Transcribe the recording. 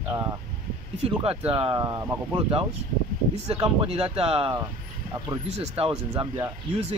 If you look at Marcopolo Tiles, this is a company that produces tiles in Zambia